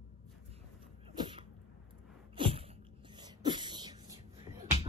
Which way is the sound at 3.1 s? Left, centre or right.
Centre.